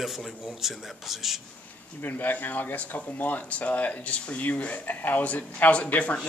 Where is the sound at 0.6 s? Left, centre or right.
Centre.